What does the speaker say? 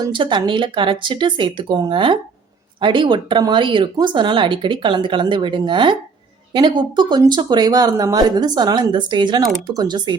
கொஞ்சம் தண்ணியில் கரைச்சிட்டு சேர்த்துக்கோங்க. அடி ஒட்டுற மாதிரி இருக்கும். ஸோ அதனால் அடிக்கடி கலந்து கலந்து விடுங்க. எனக்கு உப்பு கொஞ்சம் குறைவாக இருந்த மாதிரி இருந்தது. ஸோ அதனால் இந்த ஸ்டேஜில் நான் உப்பு கொஞ்சம்.